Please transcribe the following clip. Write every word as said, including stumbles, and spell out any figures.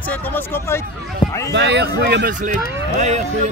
Sê kom ons kop uit. Baie goeie besluit. Baie goeie.